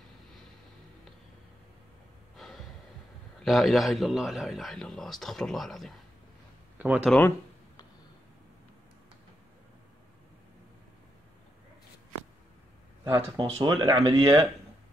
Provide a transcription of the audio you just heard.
لا إله إلا الله، لا إله إلا الله، استغفر الله العظيم. كما ترون الهاتف موصول، العملية.